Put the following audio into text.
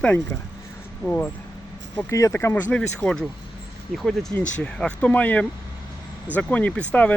Тенька. От. Поки є така можливість, ходжу. І ходять інші. А хто має законні підстави.